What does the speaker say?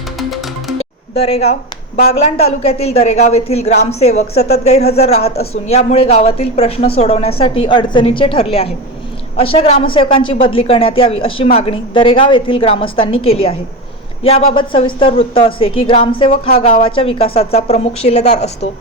दरेगाव. बागलाण तालुक्यातील दरेगाव येथील ग्रामसेवक सतत गैरहजर राहत असून यामुळे गावातील प्रश्न सोडवण्यासाठी अडचणीचे ठरले आहे. अशा ग्रामसेवकांची बदली करण्यात यावी अशी मागणी दरेगाव येथील ग्रामस्थांनी केली आहे. याबाबत सविस्तर वृत्त असे की ग्रामसेवक हा गावाच्या विकासाचा प्रमुख शिलेदार असतो.